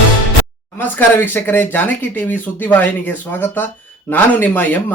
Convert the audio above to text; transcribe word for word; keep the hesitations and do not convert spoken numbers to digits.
ನಮಸ್ಕಾರ ವೀಕ್ಷಕರೇ, ಜಾನಕಿ ಟಿವಿ ಸುದ್ದಿವಾಹಿನಿಗೆ ಸ್ವಾಗತ. ನಾನು ನಿಮ್ಮ ಎಂ.